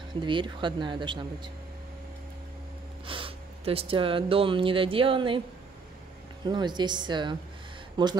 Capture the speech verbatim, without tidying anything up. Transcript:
Дверь входная должна быть. То есть дом недоделанный, но здесь можно.